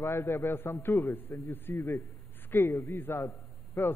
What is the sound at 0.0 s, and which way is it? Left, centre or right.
A man's voice, left.